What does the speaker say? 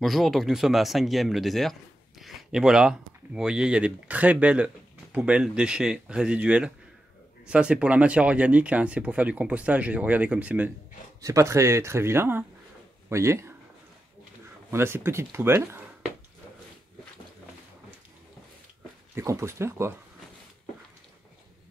Bonjour, donc nous sommes à Sainghin-le-Désert. Et voilà, vous voyez, il y a des très belles poubelles déchets résiduels. Ça, c'est pour la matière organique, hein, c'est pour faire du compostage. Et regardez comme c'est pas très, très vilain, hein. Vous voyez, on a ces petites poubelles. Des composteurs, quoi.